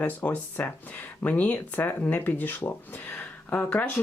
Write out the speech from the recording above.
Ось це. Мені це не підійшло. Краще.